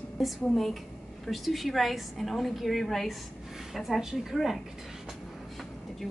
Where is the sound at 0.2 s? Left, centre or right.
Centre.